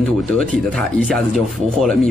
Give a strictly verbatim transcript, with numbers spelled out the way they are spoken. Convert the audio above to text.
吐得体的他，一下子就俘获了密。